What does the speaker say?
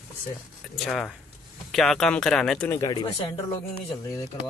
इससे। अच्छा, क्या काम कराना है तूने गाड़ी में? सेंटर लॉकिंग नहीं चल रही है, करवा।